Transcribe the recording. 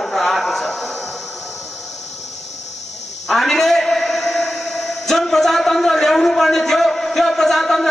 आएको छ। हामीले जुन प्रजातन्त्र ल्याउनु पर्ने थियो, त्यो प्रजातन्त्र।